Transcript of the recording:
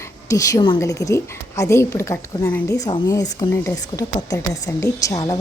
Tissue Mangalagiri. అదే ఇప్పుడు కట్టుకున్నానండి. సౌమ్య వేసుకున్న డ్రెస్ కూడా కొత్త డ్రెస్ అండి, చాలా.